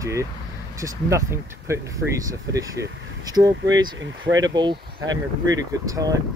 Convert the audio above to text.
Year, just nothing to put in the freezer for this year. Strawberries, incredible, having a really good time.